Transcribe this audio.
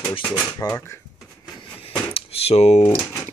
First of the pack. So